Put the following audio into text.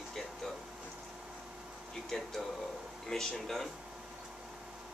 You get the mission done.